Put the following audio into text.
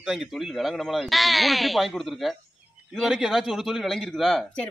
இங்க தொழில் விளங்கணுமெல்லாம் 3 ட்ரிப் வாங்கி கொடுத்துருக்கேன். இது வரைக்கும் ஏதாச்சும் ஒரு தொழில் விளங்கி இருக்குதா? சரி.